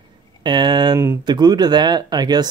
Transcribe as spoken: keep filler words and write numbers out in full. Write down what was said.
And the glue to that, I guess,